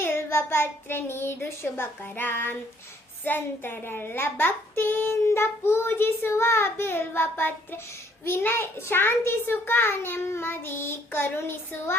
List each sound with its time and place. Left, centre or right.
0.0 s a child's voice: left